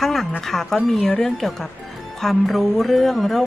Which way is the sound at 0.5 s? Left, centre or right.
Centre.